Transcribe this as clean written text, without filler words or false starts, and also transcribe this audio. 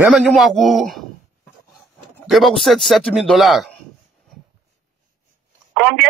Meme ndi mua kukeba ku 7000 dollars. Combien?